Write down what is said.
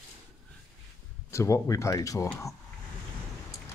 to what we paid for.